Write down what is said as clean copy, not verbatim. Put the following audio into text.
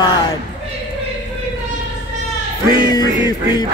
Free, free, free.